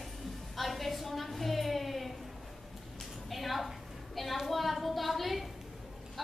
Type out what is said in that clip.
Hay personas que el agua potable.